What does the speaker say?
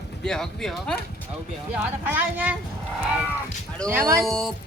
બે હક બે હક. હા? આવું બે હક. બે હાથ ખાયા ને. હાલો. મહેમાન.